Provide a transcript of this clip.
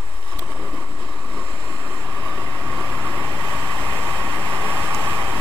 (no speech)